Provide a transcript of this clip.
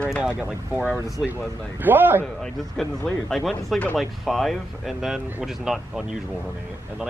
Right now, I got like 4 hours of sleep last night. Why? So I just couldn't sleep. I went to sleep at like 5, and then, which is not unusual for me, and then